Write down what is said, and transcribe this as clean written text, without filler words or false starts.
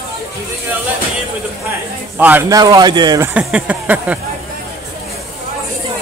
Do you think they'll let me in with a pen? I have no idea, mate.